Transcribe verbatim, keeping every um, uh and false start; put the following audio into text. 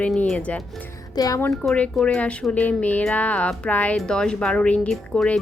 নিয়ে যায়। তো এমন করে করে আসলে মেয়েরা প্রায় দশ বারো রিঙ্গিত করে।